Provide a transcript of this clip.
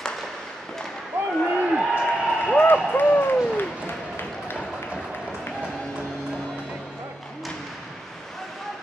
Oh oui! Wouhou!